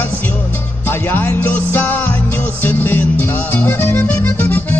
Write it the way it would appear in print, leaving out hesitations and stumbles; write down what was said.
Allá en los años 70.